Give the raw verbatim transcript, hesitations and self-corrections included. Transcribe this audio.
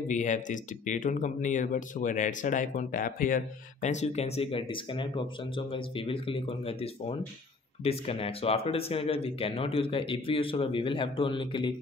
We have this Peertone company earbuds. So right side icon, tap here. Once you can see guys disconnect option, so guys we will click on guys this phone disconnect. So after disconnect, we cannot use guys. If we use, so we will have to only click.